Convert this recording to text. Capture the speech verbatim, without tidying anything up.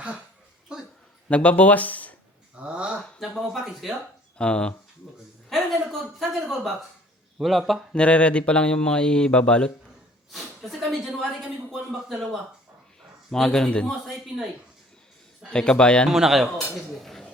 Nagbabawas. Ah, Nagpapapackage kayo? Oo. Kailan kayo nag- saan kayo nag-call box? Wala pa. Nire-ready pa lang yung mga ibabalot. Kasi kami, January kami kukuha ng box dalawa. Mga ganun din. Kumuha sa Pinay. Kay Kabayan. Muna kayo. Oo.